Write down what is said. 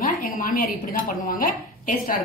எங்கள் மாமியார் இப்படி தான் பண்ணுவாங்க, டேஸ்ட்டாக இருக்கும்.